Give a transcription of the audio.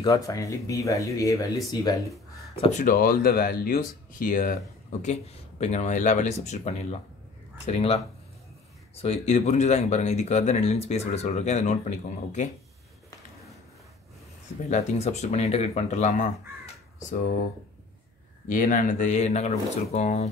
Got finally B value, A value, C value. Substitute all the values here. Okay, இப்போ இங்கே நம்ம எல்லா value substitute பண்ணிடலாம், சரிங்களா? ஸோ இது புரிஞ்சுதான்? இங்கே பாருங்கள், இதுக்காக தான் ரெண்டு லைன் ஸ்பேஸ் விட சொல்லிருக்கேன், அதை நோட் பண்ணிக்கோங்க. ஓகே, இப்போ எல்லாத்தையும் சப்ஸ்டியூட் பண்ணி இன்டெகிரேட் பண்ணிடலாமா? ஸோ ஏன்னா என்னது? ஏ என்ன கண்டுபிடிச்சிருக்கோம்?